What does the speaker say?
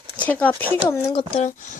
제가 필요 없는 것들은